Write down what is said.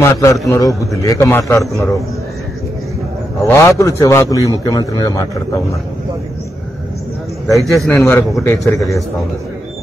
మాట్లాడుతున్నారో, బుద్ధి లేక మాట్లాడుతున్నారో, అవాకులు చెవాకులు ఈ ముఖ్యమంత్రి మీద మాట్లాడుతూ ఉన్నారు. దయచేసి నేను వారికి ఒకటే హెచ్చరిక చేస్తా ఉన్నాను.